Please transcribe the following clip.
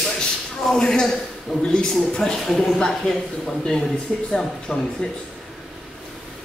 Very strong here. I'm releasing the pressure and going back here. Look what I'm doing with his hips there, I'm controlling his hips.